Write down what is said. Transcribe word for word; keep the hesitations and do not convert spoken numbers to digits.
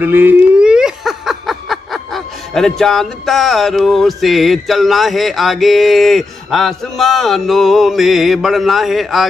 अरे चांद तारों से चलना है आगे, आसमानों में बढ़ना है आगे।